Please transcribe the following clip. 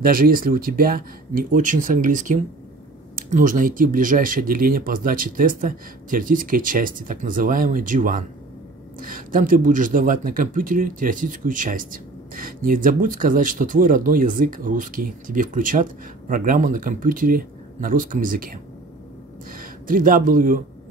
Даже если у тебя не очень с английским, нужно идти в ближайшее отделение по сдаче теста теоретической части, так называемый G1. Там ты будешь сдавать на компьютере теоретическую часть. Не забудь сказать, что твой родной язык русский, тебе включат программу на компьютере на русском языке. 3W.